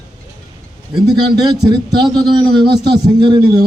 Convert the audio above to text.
ఎందుకంటే చరిత్రాత్మకమైన వ్యవస్థ సింగరేణి వ్యవస్థ.